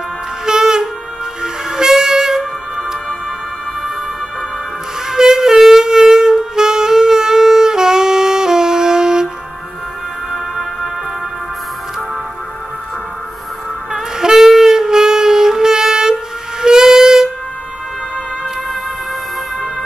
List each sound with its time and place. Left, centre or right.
0.5 s wind instrument: centre
1.4 s train: centre
5.1 s saxophone: centre
10.3 s music: centre
13.9 s wind instrument: centre